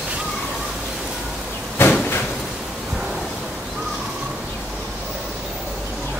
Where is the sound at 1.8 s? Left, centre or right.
Left.